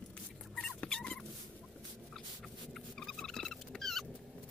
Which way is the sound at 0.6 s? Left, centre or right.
Centre.